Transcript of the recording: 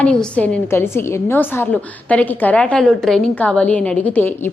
హుస్సేన్ని కలిసి ఎన్నోసార్లు తనకి కరాటాలో ట్రైనింగ్ కావాలి అని అడిగితే.